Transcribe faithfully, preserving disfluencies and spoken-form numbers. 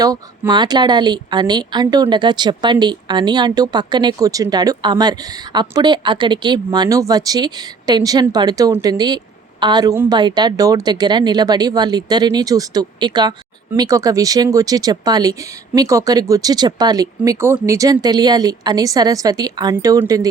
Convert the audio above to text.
మాట్లాడాలి అని అంటూ ఉండగా చెప్పండి అని అంటూ పక్కనే కూర్చుంటాడు అమర్. అప్పుడే అక్కడికి మను వచ్చి టెన్షన్ పడుతూ ఉంటుంది. ఆ రూమ్ బయట డోర్ దగ్గర నిలబడి వాళ్ళిద్దరినీ చూస్తూ, ఇక మీకు ఒక విషయం గురించి చెప్పాలి, మీకు ఒకరి గురించి చెప్పాలి, మీకు నిజం తెలియాలి అని సరస్వతి అంటూ ఉంటుంది.